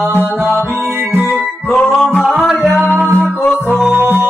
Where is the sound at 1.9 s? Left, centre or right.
Centre.